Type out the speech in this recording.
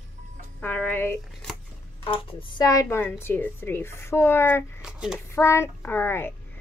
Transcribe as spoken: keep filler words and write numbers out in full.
All right, off to the side, one, two, three, four, in the front. All right.